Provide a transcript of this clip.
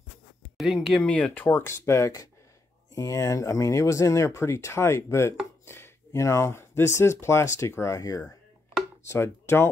It didn't give me a torque spec, and I mean, it was in there pretty tight, but you know, this is plastic right here. So I don't